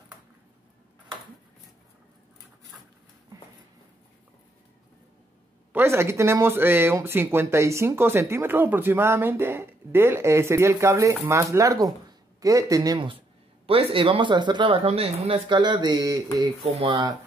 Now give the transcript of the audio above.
Pues aquí tenemos 55 centímetros aproximadamente del sería el cable más largo que tenemos. Pues vamos a estar trabajando en una escala de como a